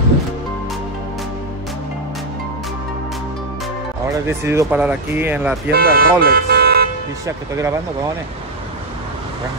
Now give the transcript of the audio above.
Ahora he decidido parar aquí en la tienda Rolex. Picha, que estoy grabando, cojones.